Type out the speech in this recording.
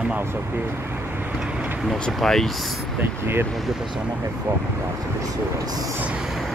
Só que nosso país tem dinheiro, mas o pessoal não reforma, cara, as pessoas.